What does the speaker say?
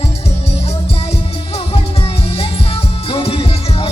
เอาใจขอคนใหม่เลยซ้ำ ดูที่